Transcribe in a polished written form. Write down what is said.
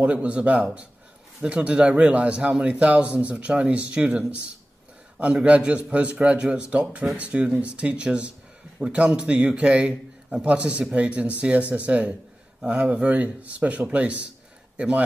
What it was about. Little did I realize how many thousands of Chinese students, undergraduates, postgraduates, doctorate students, teachers, would come to the UK and participate in CSSA. I have a very special place in my